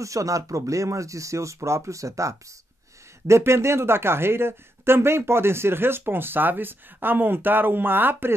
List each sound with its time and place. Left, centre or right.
0.0 s speech: right